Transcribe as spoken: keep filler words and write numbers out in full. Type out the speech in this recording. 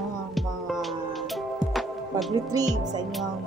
Mga pag-retrieve sa inyong.